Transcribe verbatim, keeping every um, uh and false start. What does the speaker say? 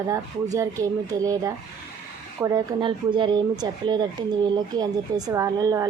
పూజారికి ఏమీ తెలియదా? కొడైకెనాల్ పూజారి ఏమీ చెప్పలేదట్టుంది వీళ్ళకి అని చెప్పేసి వాళ్ళల్లో.